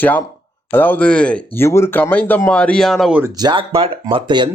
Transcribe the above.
ஷியாம். அதாவது இவருக்கு அமைந்த மாதிரியான ஒரு ஜாக்பாட் மற்ற எந்த